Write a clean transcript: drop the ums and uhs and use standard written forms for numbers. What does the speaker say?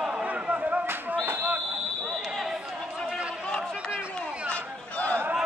Dobrze było!